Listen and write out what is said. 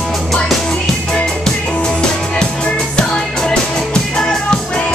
I see pretty faces like the first time, but I give that away.